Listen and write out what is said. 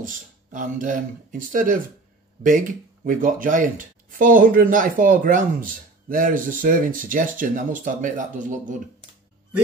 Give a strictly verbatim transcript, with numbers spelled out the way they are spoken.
And um, instead of big, we've got giant. four hundred ninety-four grams. There is the serving suggestion. I must admit that does look good.